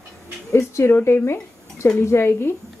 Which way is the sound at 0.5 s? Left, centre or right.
Left.